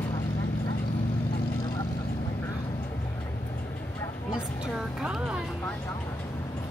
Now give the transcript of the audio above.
Mr. Kai.